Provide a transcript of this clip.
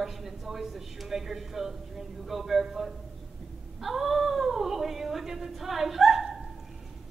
It's always the shoemaker's children who go barefoot. Oh, will you look at the time?